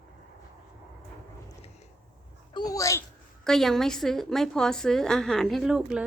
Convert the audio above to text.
ก็ยังไม่พอซื้ออาหารให้ลูกเลย